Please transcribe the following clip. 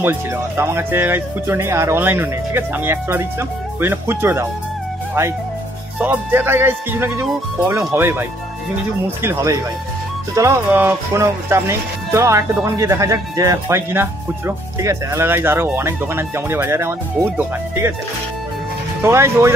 বলছিল, তো আমার কাছে গাইস খুচরো নেই আর অনলাইনও নেই, ঠিক আছে? আমি 100 টাকা দিচ্ছিলাম, ওই জন্য খুচরো দাও ভাই। সব জায়গায় গাইস কিছু না কিছু প্রবলেম হবেই ভাই, কিছু কিছু মুশকিল হবেই ভাই। তো চলো, কোনো চাপ নেই, চলো আর একটা দোকান গিয়ে দেখা যাক যে হয় কিনা খুচরো, ঠিক আছে? নাহলে গাইস আরও অনেক দোকান আছে জামুড়িয়া বাজারে, আমাদের বহুত দোকান, ঠিক আছে? তো গাইস ওই।